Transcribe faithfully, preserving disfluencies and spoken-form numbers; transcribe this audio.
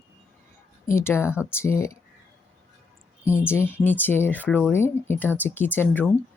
এটা হচ্ছে এই যে নিচের ফ্লোরে, এটা হচ্ছে কিচেন রুম।